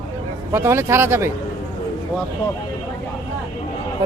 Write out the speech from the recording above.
কত হলে ছাড়া যাবে?